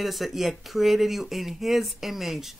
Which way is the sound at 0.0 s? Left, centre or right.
Centre.